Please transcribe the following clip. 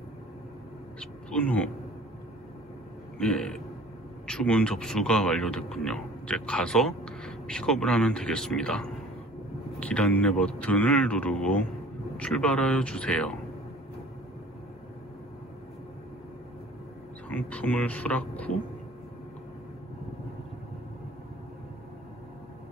10분 후, 네, 주문 접수가 완료됐군요. 이제 가서 픽업을 하면 되겠습니다. 길 안내 버튼을 누르고 출발하여 주세요. 상품을 수락 후.